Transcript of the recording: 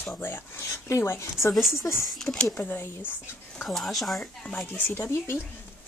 12 layout. But anyway, so this is the paper that I used, Collage Art by DCWV.